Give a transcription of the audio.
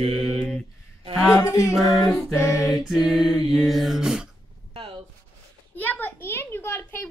Happy birthday to you. Yeah, but Ian, you gotta pay.